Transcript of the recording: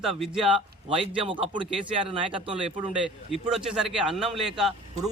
విద్య, వైద్యం ఒకప్పుడు కేసీఆర్ నాయకత్వంలో ఎప్పుడుండే, ఇప్పుడు వచ్చేసరికి అన్నం లేక పురుగు.